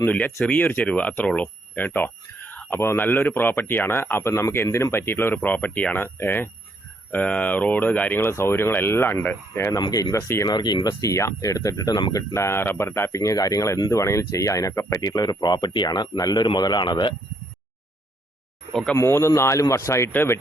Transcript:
ഒന്നുമില്ല, ചെറിയൊരു ചെരുവ് അത്രേ ഉള്ളൂ കേട്ടോ. അപ്പോൾ നല്ലൊരു പ്രോപ്പർട്ടിയാണ്. അപ്പം നമുക്ക് എന്തിനും പറ്റിയിട്ടുള്ള ഒരു പ്രോപ്പർട്ടിയാണ്. റോഡ് കാര്യങ്ങൾ സൗകര്യങ്ങളെല്ലാം ഉണ്ട്. നമുക്ക് ഇൻവെസ്റ്റ് ചെയ്യുന്നവർക്ക് ഇൻവെസ്റ്റ് ചെയ്യാം. എടുത്തിട്ടിട്ട് നമുക്ക് റബ്ബർ ടാപ്പിങ് കാര്യങ്ങൾ എന്ത് വേണമെങ്കിലും ചെയ്യാം. അതിനൊക്കെ പറ്റിയിട്ടുള്ള ഒരു പ്രോപ്പർട്ടിയാണ്. നല്ലൊരു മുതലാണത്. ഒക്കെ 3-4 വർഷമായിട്ട്.